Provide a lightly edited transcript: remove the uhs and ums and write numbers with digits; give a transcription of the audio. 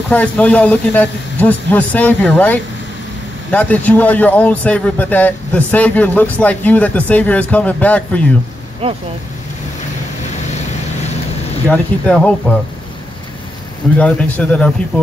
Christ, know y'all looking at just your Savior, right? Not that you are your own Savior, but that the Savior looks like you, that the Savior is coming back for you. You got to keep that hope up. We got to make sure that our people